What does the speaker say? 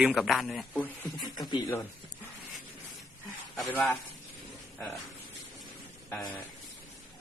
ลืมกลับด้านด้วยเนี่ย อุ้ยกะปิหล่น เอาเป็นว่า เออ